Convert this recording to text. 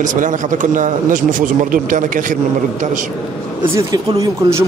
بالنسبة لنا، خاطر كنا نجم نفوزوا، المردود نتاعنا كان خير من المردود الترجي. زيد كي نقولوا يمكن.